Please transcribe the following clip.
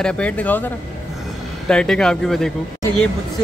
पेट दिखाओ ज़रा, डाइटिंग आपकी मैं देखूँ। ये मुझसे।